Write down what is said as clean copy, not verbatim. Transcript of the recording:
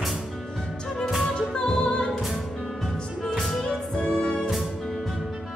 Turn your magic on, to me she'd say.